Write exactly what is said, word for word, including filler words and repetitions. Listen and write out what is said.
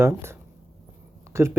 kırk.